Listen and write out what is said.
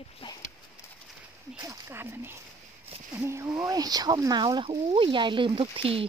ไป นี่เอาก้านอันนี้ อันนี้ โอ้ย ชอบหนาวแล้ว อุ้ย ยายลืมทุกที